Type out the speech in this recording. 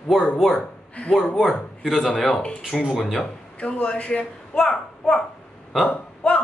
월월 월월 이러잖아요. 중국은요? 中国是汪汪 어? 汪。